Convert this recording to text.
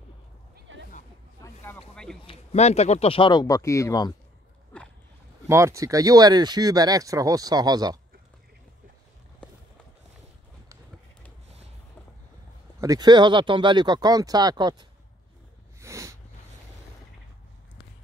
Mentek ott a sarokba ki, így van. Marcika, egy jó erős Uber extra hosszan haza. Addig fölhozatom velük a kancákat.